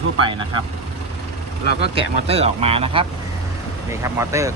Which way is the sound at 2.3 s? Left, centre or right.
Centre.